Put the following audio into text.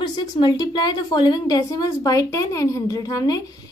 6, multiply the following decimals by 10 and 100। हमने